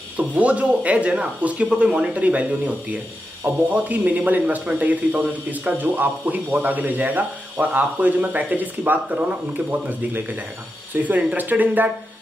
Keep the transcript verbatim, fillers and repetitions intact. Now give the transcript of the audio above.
तो वो जो एज है ना, उसके ऊपर कोई मॉनेटरी वैल्यू नहीं होती है और बहुत ही मिनिमल इन्वेस्टमेंट है ये three thousand rupees का, जो आपको ही बहुत आगे ले जाएगा और आपको ये जो मैं पैकेजेस की बात कर रहा हूँ ना, उनके बहुत नजदीक लेकर जाएगा। So if you are interested in that.